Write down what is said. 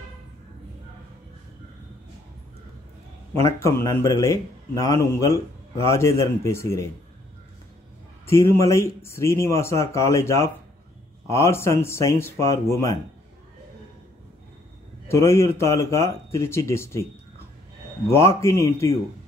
வணக்கம் நண்பர்களே, நான் உங்கள் ராஜேந்திரன் பேசுகிறேன். Thirumalai Srinivasa College of Arts and Science for Women, Thuraiyur taluka, Trichy district. Walk in interview.